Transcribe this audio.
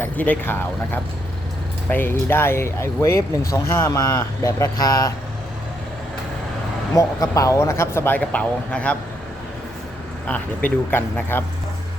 จากที่ได้ข่าวนะครับ ไปได้ไอเวฟ125 มาแบบราคา เหมาะกระเป๋านะครับ สบายกระเป๋านะครับ อ่ะเดี๋ยวไปดูกันนะครับ